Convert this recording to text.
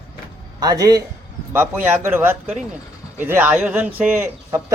આજે બાપુએ આગળ વાત કરીને કે જે આયોજન છે. સપ્તાહ.